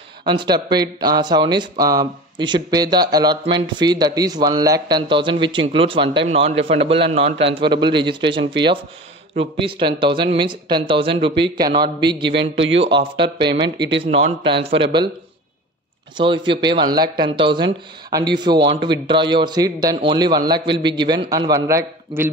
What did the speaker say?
And step 7 is you should pay the allotment fee, that is 1,10,000, which includes one-time non-refundable and non-transferable registration fee of rupees 10,000, means 10,000 rupee cannot be given to you after payment. It is non-transferable. So if you pay 1,10,000 and if you want to withdraw your seat, then only 1 lakh will be given and 1 lakh will